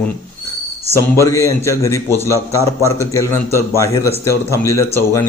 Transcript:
संबर्गे यांच्या घरी पोहोचला. कार पार्क केल्यानंतर बाहेर रस्त्यावर थांबलेल्या चौघांनी.